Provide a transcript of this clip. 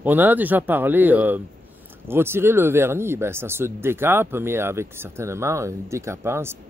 On en a déjà parlé, retirer le vernis, ben, ça se décape, mais avec certainement un décapant.